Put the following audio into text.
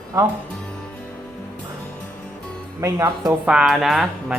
เอ้า ไม่งับโซฟานะมา